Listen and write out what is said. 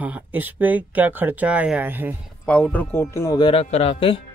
हाँ, इस पे क्या खर्चा आया है पाउडर कोटिंग वगैरह करा के।